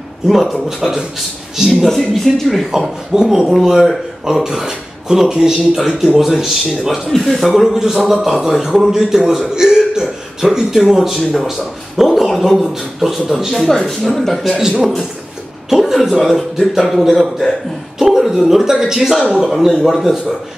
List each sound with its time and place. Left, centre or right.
0.3 s a man's voice: centre
1.7 s speech: centre
3.1 s a man's voice: centre
4.3 s a man's voice: centre
10.4 s a man's voice: centre
14.6 s speech: centre
15.7 s a man's voice: centre